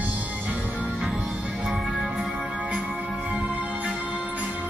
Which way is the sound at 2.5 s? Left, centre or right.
Right.